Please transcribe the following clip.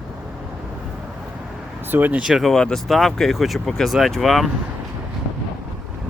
Сьогодні чергова доставка, і хочу показати вам.